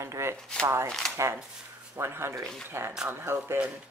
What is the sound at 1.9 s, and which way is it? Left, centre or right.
Speech, right.